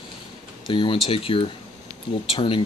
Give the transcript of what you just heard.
Then you want to take your little turning